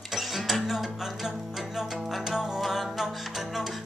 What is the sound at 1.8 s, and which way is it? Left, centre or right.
Music, centre.